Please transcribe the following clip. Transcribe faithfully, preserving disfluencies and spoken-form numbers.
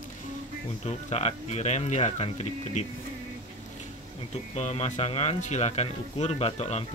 Untuk saat direm dia akan kedip-kedip. Untuk pemasangan silakan ukur batok lampu.